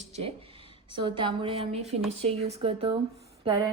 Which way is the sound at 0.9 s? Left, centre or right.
Centre.